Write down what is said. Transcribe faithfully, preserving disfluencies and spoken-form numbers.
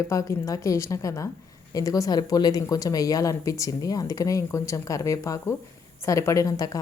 కరివేపాకు ఇందాక వేసిన కదా, ఎందుకో సరిపోలేదు, ఇంకొంచెం వేయాలనిపించింది. అందుకనే ఇంకొంచెం కరివేపాకు సరిపడినంత.